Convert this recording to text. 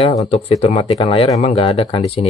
Untuk fitur matikan layar emang nggak ada kan di sini.